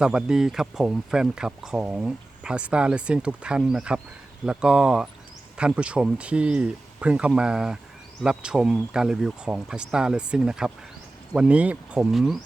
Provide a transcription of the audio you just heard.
สวัสดีครับผมแฟนคลับของ p a s t a Racing ทุกท่านนะครับ แล้วก็ท่านผู้ชมที่เพิ่งเข้ามารับชมการรีวิวของ p a s t a Racing นะครับ วันนี้ผม